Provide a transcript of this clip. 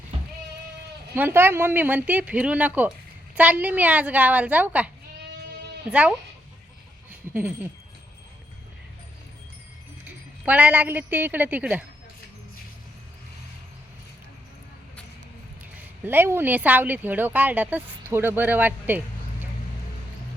म्हणतोय मम्मी म्हणते फिरू नको. चालली मी आज गावाला, जाऊ का? जाऊ. पळायला लागले ते इकडं तिकडं. लय ऊन आहे, सावलीत हेडो काढातच थोडं बरं वाटतंय.